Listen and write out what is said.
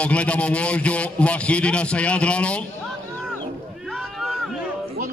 Gledamo vožnju Vahidina sa Jadranom.